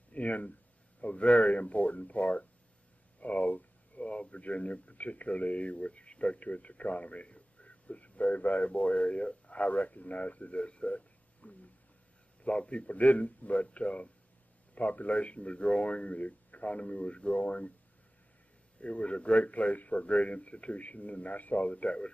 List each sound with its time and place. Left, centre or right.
0.1 s a man's voice: left
18.8 s a man's voice: left